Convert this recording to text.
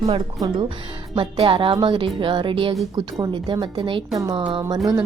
ಮಾಡಿಕೊಂಡು ಮತ್ತೆ ಆರಾಮಾಗಿ ರೆಡಿಯಾಗಿ ಕೂತ್ಕೊಂಡಿದ್ದೆ. ಮತ್ತು ನೈಟ್ ನಮ್ಮ ಮನು.